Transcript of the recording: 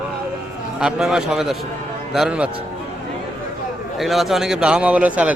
8-9 মাস হবে দর্শক, দারুণ বাচ্চা। এগুলো বাচ্চা অনেকে ব্রাহ্মা বলেও চালে।